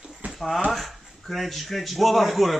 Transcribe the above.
Pach, kręcisz, kręcisz. Głowa w górę.